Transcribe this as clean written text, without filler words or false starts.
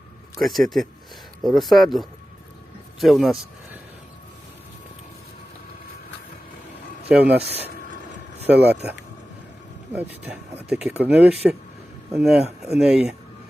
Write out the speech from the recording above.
Косити розсаду. Це у нас салата. Бачите, отаке корневище у неї.